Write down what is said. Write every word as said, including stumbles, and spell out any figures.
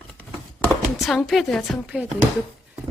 좀 창피해도야, 창피해도. 이거.